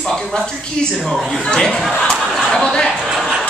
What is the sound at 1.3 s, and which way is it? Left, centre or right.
Speech, centre.